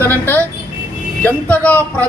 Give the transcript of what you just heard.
అంటే ఎంతగా.